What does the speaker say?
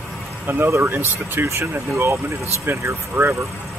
Another institution in New Albany that's been here forever.